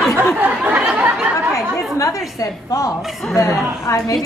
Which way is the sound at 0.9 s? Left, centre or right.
Centre.